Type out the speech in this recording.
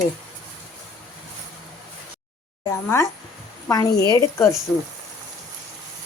આમાં પાણી એડ કરશું.